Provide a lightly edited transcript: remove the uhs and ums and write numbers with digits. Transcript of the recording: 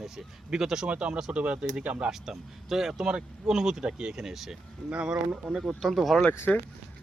এসে? বিগত সময় তো আমরা ছোটবেলাতে এদিকে আমরা আসতাম, তো তোমার অনুভূতিটা কি এখানে এসে? না, আমার অনেক অত্যন্ত ভালো লাগছে।